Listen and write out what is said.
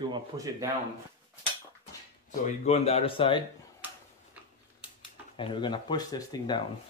To push it down. So you go on the other side, and we're gonna push this thing down.